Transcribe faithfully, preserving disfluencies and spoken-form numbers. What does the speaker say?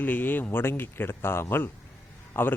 முடங்கி கிடக்காமல். அவர்கள்.